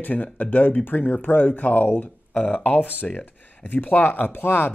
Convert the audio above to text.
In Adobe Premiere Pro called offset. If you apply